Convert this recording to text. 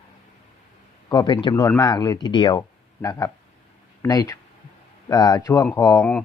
ก็เป็นจำนวนมากเลยทีเดียวนะครับ ใน ช่วงของ